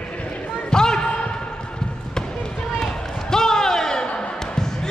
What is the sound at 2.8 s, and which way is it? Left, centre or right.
Basketball bounce, centre.